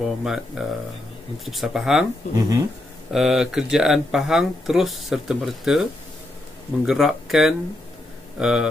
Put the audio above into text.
Berhormat Menteri Besar Pahang, Kerajaan Pahang terus serta-merta menggerakkan.